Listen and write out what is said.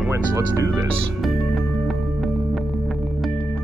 Win, so let's do this.